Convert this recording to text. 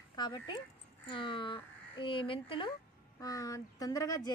కాబట్టి ఈ మెంతులు తొందరగా.